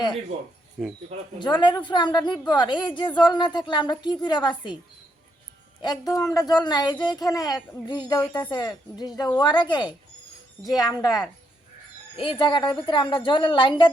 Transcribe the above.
জলের উপরে আমরা নির্ভর। এই যে জল না থাকলে আমরা কি করে বাঁচি? একদম আমরা জল নাই। এই যে এখানে ব্রিজটা হইতাছে, ব্রিজটা হওয়ার আগে যে আমরা এই জায়গাটার ভিতরে আমরা জলের লাইনটা।